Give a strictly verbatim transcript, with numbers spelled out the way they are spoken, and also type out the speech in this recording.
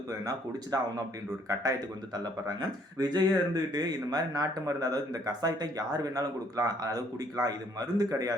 பார்த்தீங்கன்னா குடிச்சு தான் ஆகணும் அப்படின்ற ஒரு கட்டாயத்துக்கு வந்து தள்ளப்படுறாங்க. விஜயே இருந்துகிட்டு இந்த மாதிரி நாட்டு மருந்து, அதாவது இந்த கசாயத்தை யார் வேணாலும் கொடுக்கலாம், அதாவது குடிக்கலாம், இது மருந்து கிடையாது.